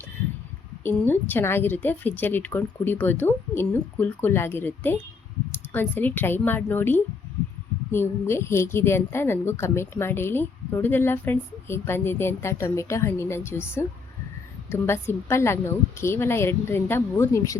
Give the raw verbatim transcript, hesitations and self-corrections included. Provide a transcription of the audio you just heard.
ಇನ್ನೂ ಚೆನ್ನಾಗಿರುತ್ತೆ. ಫ್ರಿಜ್ಜಲ್ಲಿ ಇಟ್ಕೊಂಡು ಕುಡಿಬೋದು, ಇನ್ನೂ ಕೂಲ್ ಕೂಲ್ ಆಗಿರುತ್ತೆ. ಒಂದ್ಸಲಿ ಟ್ರೈ ಮಾಡಿ ನೋಡಿ, ನಿಮಗೆ ಹೇಗಿದೆ ಅಂತ ನನಗೂ ಕಮೆಂಟ್ ಮಾಡಿ ಹೇಳಿ. ನೋಡೋದಲ್ಲ ಫ್ರೆಂಡ್ಸ್, ಹೇಗೆ ಬಂದಿದೆ ಅಂತ ಟೊಮೆಟೊ ಹಣ್ಣಿನ ಜ್ಯೂಸು. ತುಂಬ ಸಿಂಪಲ್ಲಾಗಿ ನಾವು ಕೇವಲ ಎರಡರಿಂದ ಮೂರು ನಿಮಿಷ.